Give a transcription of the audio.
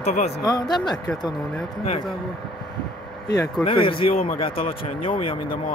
Ah, de meg kell tanulni, hát igazából. Ilyenkor nem érzi jól magát alacsonyan, nyomja, mint a.